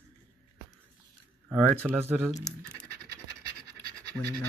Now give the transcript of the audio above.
Alright, so let's do the winning.